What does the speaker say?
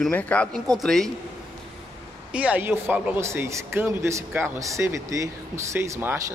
No mercado, encontrei. E aí eu falo pra vocês, câmbio desse carro é CVT com 6 marchas.